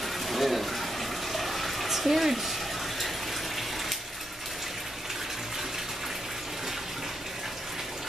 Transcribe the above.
Man. It's huge.